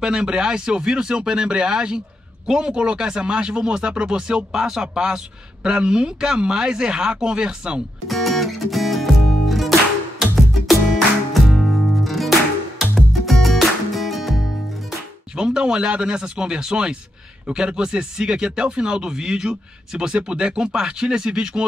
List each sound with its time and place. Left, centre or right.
0.0 s speech: centre
8.1 s music: centre
15.3 s speech: centre